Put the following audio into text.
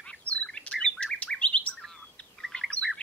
(no speech)